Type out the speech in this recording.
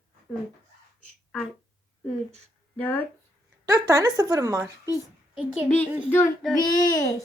3, ay, 3, 4, 4 tane sıfırım var. 1, 2, 1, 4, 1.